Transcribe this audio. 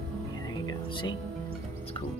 Yeah, there you go. See? It's cool.